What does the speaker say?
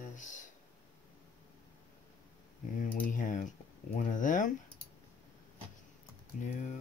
And we have one of them. New.